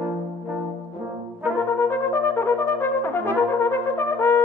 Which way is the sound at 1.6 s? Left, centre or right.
Left.